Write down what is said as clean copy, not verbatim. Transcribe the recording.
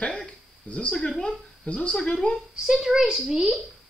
Pack? Is this a good one? Is this a good one? Cinderace V?